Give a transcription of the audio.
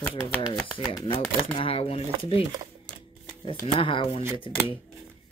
Was reversed. Yeah, nope, that's not how I wanted it to be. That's not how I wanted it to be.